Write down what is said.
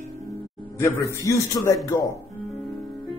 They've refused to let go.